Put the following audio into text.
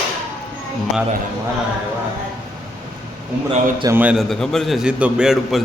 મારા હે, મારા હે, વાહ. ઉમરા વચ્ચે માર્યો તો ખબર છે, સીધો બેડ ઉપર.